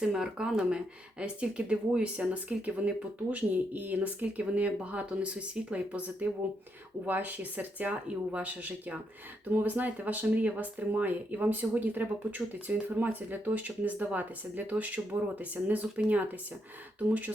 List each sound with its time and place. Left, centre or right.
0.0 s speech: centre
1.2 s speech: right
9.5 s speech: right